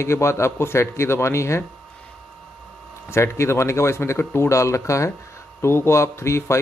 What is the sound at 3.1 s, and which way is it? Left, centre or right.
A man's voice, left.